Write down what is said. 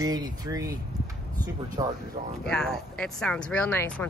383 superchargers on. Yeah, it sounds real nice once.